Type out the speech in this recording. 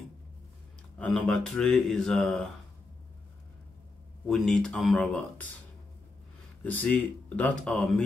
And number three is we need Amrabat. You see, that our